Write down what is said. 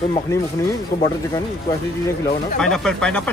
कोई मखनी मुखनी, कोई butter chicken, कोई ऐसी चीजें खिलाओ ना। Pineapple, pineapple.